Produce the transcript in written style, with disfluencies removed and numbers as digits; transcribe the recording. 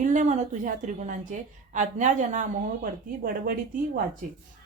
मन तुझ्या त्रिगुणांचे, आज्ञा जना मोह पडती बडबडीती वाचे.